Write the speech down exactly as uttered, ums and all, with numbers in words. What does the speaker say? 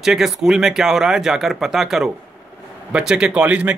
बच्चे के स्कूल में क्या हो रहा है जाकर पता करो, बच्चे के कॉलेज में।